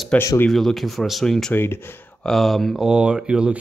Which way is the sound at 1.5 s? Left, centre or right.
Left.